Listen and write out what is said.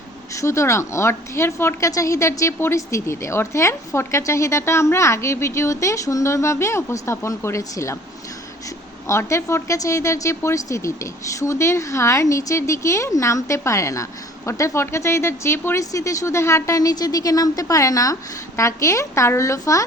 সুতরাং অর্থের ফটকা চাহিদার যে পরিস্থিতিতে, অর্থের ফটকা চাহিদাটা আমরা আগের ভিডিওতে সুন্দরভাবে উপস্থাপন করেছিলাম। অর্থের ফটকা চাহিদার যে পরিস্থিতিতে সুদের হার নিচের দিকে নামতে পারে না, অর্থের ফটকা চাহিদার যে পরিস্থিতিতে সুদের হারটা নিচের দিকে নামতে পারে না, তাকে তারল্য ফাঁদ।